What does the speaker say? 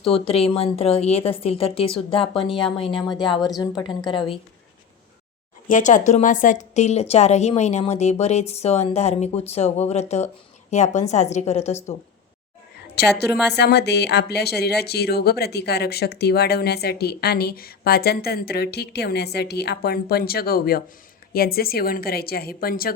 स्तोत्रे, मंत्र येत असतील तर ते सुद्धा आपण या महिन्यामध्ये आवर्जून पठण करावे. या चातुर्मासातील चारही महिन्यामध्ये बरेच सण, धार्मिक उत्सव व व्रत हे आपण साजरे करत असतो. चातुर्मासामध्ये आपल्या शरीराची रोगप्रतिकारक शक्ती वाढवण्यासाठी आणि पाचनतंत्र ठीक ठेवण्यासाठी आपण पंचगव्य यांचे सेवन करायचे आहे.